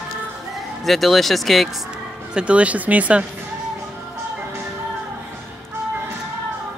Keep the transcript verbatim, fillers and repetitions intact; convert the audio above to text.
Is that delicious, Cakes? Is that delicious, Misa?